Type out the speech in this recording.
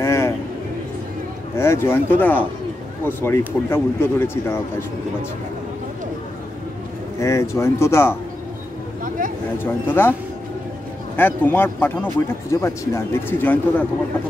হ্যাঁ হ্যাঁ জয়ন্তদা, ও সরি, ফোনটা উল্টো ধরেছি, দাঁড়াও, তাই শুনতে পাচ্ছি না। হ্যাঁ জয়ন্তদা, হ্যাঁ জয়ন্তদা, হ্যাঁ তোমার পাঠানো বইটা খুঁজে পাচ্ছি না। দেখছি জয়ন্তদা তোমার পাঠানো।